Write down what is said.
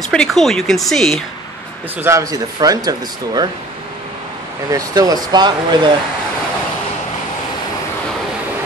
It's pretty cool. You can see this was obviously the front of the store, and there's still a spot where the